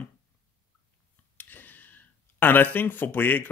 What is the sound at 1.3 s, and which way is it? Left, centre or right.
Speech, left.